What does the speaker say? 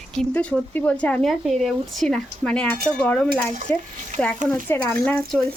কিন্তু সত্যি বলছি আমি আর পেরে উঠছি না, মানে এত গরম লাগছে। তো এখন হচ্ছে রান্না চলছে।